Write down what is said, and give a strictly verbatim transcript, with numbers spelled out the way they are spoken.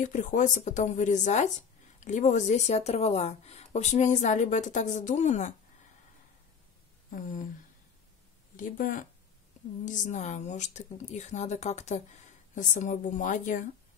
Их приходится потом вырезать, либо вот здесь я оторвала. В общем, я не знаю, либо это так задумано, либо, не знаю, может, их надо как-то на самой бумаге.